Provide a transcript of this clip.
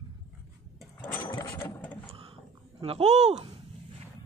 Naku!